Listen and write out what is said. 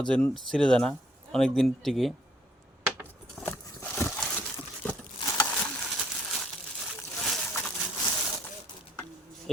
ছিঁড়ে যায় না, অনেক দিন টিকে।